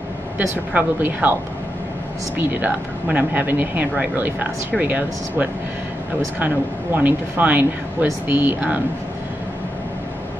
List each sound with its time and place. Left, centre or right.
0.7 s speech: right
2.3 s speech: right